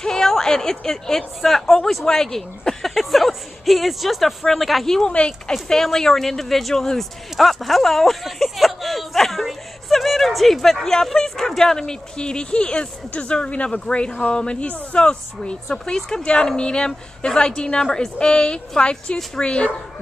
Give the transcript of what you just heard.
Tail, and it's always wagging. So he is just a friendly guy. He will make a family or an individual who's, oh, hello. Hello, sorry. Some energy. But yeah, please come down and meet Petey. He is deserving of a great home, and he's so sweet. So please come down and meet him. His ID number is A523.